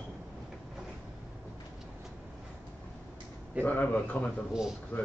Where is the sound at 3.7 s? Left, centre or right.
Left.